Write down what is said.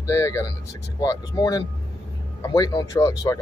Today I got in at 6 o'clock this morning. I'm waiting on trucks so I can